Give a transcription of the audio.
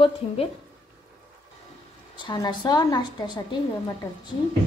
कोथिंबीर. छान असं नाश्त्यासाठी हिरव्या मटरची.